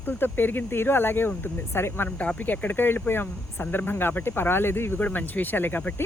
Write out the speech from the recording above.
పెరిగిన తీరు అలాగే ఉంటుంది. సరే, మనం టాపిక్ ఎక్కడికో వెళ్ళిపోయాం, సందర్భం కాబట్టి పర్వాలేదు, ఇవి కూడా మంచి విషయాలే కాబట్టి.